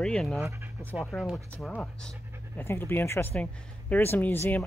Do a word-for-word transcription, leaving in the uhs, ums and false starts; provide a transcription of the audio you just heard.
And uh, let's walk around and look at some rocks. I think it'll be interesting. There is a museum.